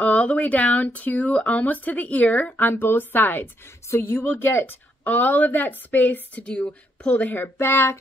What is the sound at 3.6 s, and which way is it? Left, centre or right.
A woman's voice, left.